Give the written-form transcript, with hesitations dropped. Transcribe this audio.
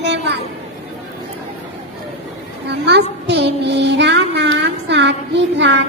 धन्यवाद। नमस्ते, मेरा नाम सात्विक।